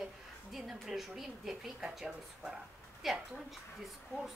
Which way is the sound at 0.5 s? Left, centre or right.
Centre.